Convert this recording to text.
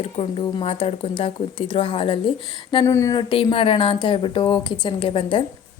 ಸೇರಿಕೊಂಡು ಮಾತಾಡ್ಕೊತ ಕೂತಿದ್ರು ಹಾಲಲ್ಲಿ. ನಾನು ಟೀ ಮಾಡೋಣ ಅಂತ ಹೇಳ್ಬಿಟ್ಟು ಕಿಚನ್ಗೆ ಬಂದೆ.